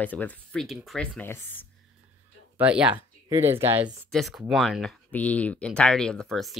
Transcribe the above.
It with freaking Christmas. But yeah, here it is, guys. Disc 1, the entirety of the first